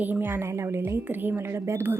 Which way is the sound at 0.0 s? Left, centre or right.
Right.